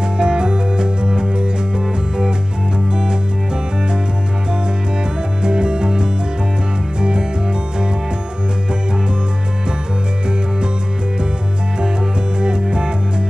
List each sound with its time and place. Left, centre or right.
0.0 s music: right
5.4 s music: right
12.4 s music: right